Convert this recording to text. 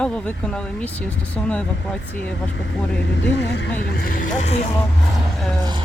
Виконали місію стосовно евакуації важкохворої людини. Ми їм дуже дякуємо.